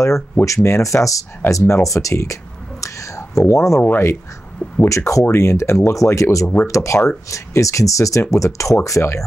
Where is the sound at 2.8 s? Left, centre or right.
Left.